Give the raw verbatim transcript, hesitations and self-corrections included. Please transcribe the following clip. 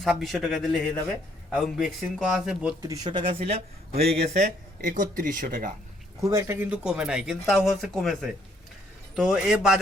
ছাব্বিশশো টাকা দিলে হয়ে যাবে। এবং ভ্যাকসিন করা আছে বত্রিশশো টাকা ছিল, হয়ে গেছে একত্রিশশো টাকা। খুব একটা কিন্তু কমে নাই, কিন্তু তাও হচ্ছে কমেছে। তো এ বাদে।